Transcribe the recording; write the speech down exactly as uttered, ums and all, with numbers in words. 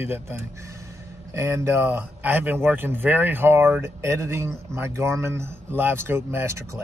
That thing. And uh, I have been working very hard editing my Garmin LiveScope Masterclass.